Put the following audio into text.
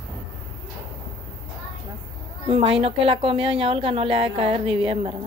Me imagino que la comida doña Olga no le ha de caer ni bien, ¿verdad?